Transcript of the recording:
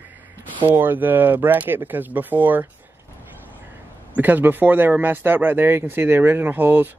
for the bracket because before they were messed up right there. You can see the original holes.